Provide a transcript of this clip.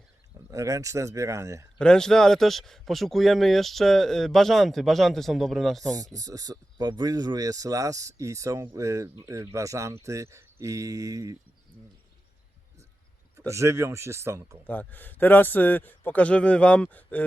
Ręczne zbieranie. Ręczne, ale też poszukujemy jeszcze bażanty. Bażanty są dobre na stonki. W pobliżu jest las i są bażanty i żywią się stonką. Tak. Teraz pokażemy Wam